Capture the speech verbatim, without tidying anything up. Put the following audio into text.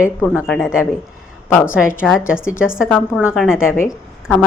पूर्ण करण्यात यावे. पावसाळ्याच्या आत जास्तीत जास्त काम पूर्ण करण्यात यावे. कामाला.